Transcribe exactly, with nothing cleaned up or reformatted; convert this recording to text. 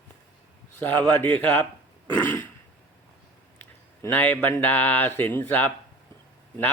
สวัสดีครับ ในบรรดาสินทรัพย์